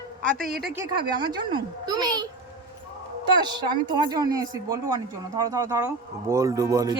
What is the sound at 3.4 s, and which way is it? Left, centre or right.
Speech, centre.